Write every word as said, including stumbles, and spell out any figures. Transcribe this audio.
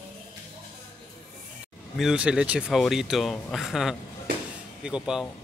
Mi dulce de leche favorito. Qué copado.